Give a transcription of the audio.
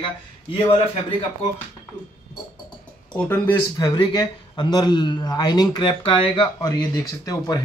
ये वाला फैब्रिक आपको cotton based fabric है, अंदर लाइनिंग क्रैप का आएगा। और ये देख सकते हैं ऊपर।